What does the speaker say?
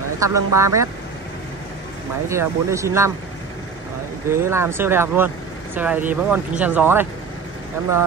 Đấy, tháp lưng 3 m. Máy thì 4D95. Đấy, ghế làm siêu đẹp luôn. Xe này thì vẫn còn kính chắn gió đây. Em.